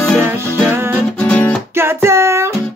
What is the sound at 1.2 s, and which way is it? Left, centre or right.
Music, left.